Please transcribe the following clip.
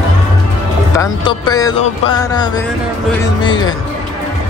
Tanto pedo para ver a Luis Miguel.